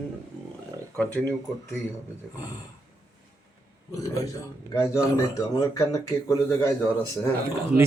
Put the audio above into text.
Continue করতেই হবে যে। বুঝতে পারছো? গায়ে জ্বর নেই তো? আমার কেন কে করলে যে গায়ে জ্বর আছে? হ্যাঁ।